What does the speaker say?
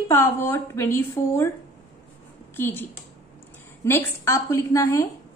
Power 24 kg। Next आपको लिखना है।